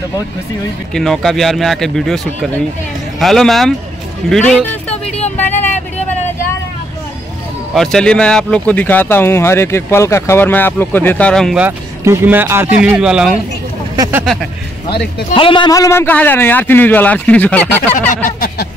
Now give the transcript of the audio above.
तो बहुत खुशी हुई कि नौका विहार में आके वीडियो शूट कर रही हैं। Hello ma'am, video दोस्तों वीडियो बना रहा है, वीडियो बनाने जा रहे हैं आप लोग। और चलिए मैं आप लोग को दिखाता हूँ, हर एक एक पल का खबर मैं आप लोग को देता रहूँगा, क्योंकि मैं आरती न्यूज़ वाला हूँ। Hello ma'am, कहाँ जा रहे हैं? आरती न्यूज़ वाला, आरती न्यूज़ वाला।